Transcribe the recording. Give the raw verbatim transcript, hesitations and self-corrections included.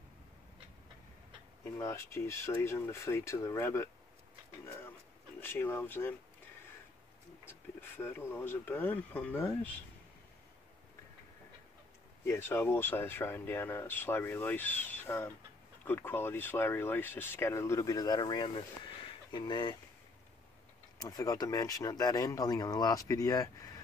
In last year's season to feed to the rabbit. Um, she loves them. It's a bit of fertiliser burn on those. Yeah, so I've also thrown down a slow release, um, good quality slow release, just scattered a little bit of that around the, in there. I forgot to mention at that end, I think on the last video,